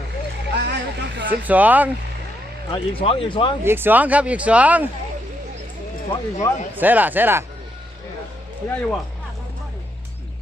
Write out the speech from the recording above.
12 อีกสอง อีกสอง อีกสองครับ อีกสอง อีกสอง อีกสอง ใส่ละ ใส่ละ พยายอยู่วะ